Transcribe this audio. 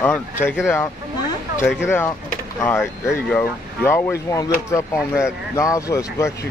Take it out. Take it out. All right, there you go. You always want to lift up on that nozzle as much as you